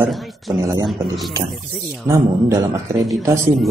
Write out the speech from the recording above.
Penilaian Pendidikan. Namun dalam akreditasi